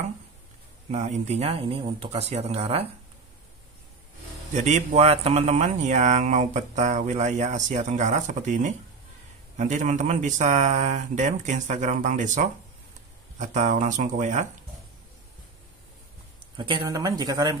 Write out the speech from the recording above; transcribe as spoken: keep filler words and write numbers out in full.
Nah, intinya ini untuk Asia Tenggara. Jadi buat teman-teman yang mau peta wilayah Asia Tenggara seperti ini, nanti teman-teman bisa D M ke Instagram Bang Deso atau langsung ke W A. Oke teman-teman, jika kalian